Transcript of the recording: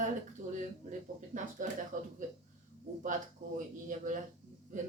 Który po 15 latach od upadku i